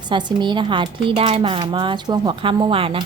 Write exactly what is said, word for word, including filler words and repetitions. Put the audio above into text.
ซาซิมินะคะที่ได้มาเมื่อช่วงหัวค่ำเมื่อวานนะคะ